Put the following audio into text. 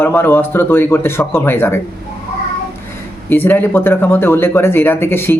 পরমাণু অস্ত্র তৈরি করতে সক্ষম হয়ে যাবে। ইসরায়েলি প্রতিরক্ষা মন্ত্রী উল্লেখ করে যে ইরান থেকে।